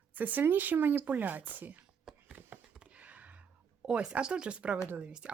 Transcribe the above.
Це сильніші маніпуляції. Ось, а тут же справедливість.